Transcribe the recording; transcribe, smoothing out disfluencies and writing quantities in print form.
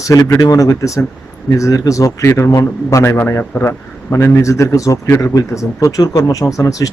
Celebrity মনে করতেছেন, নিজেদেরকে জব ক্রিয়েটর বানাই বানাই আপনারা মানে নিজেদেরকে জব ক্রিয়েটর বলতেছেন, প্রচুর কর্মসংস্থানের সৃষ্টি।